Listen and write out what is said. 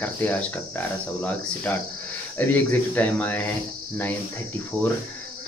करते हैं आज का प्यारा सा व्लॉग स्टार्ट। अभी एग्जैक्ट टाइम आया है 9:34।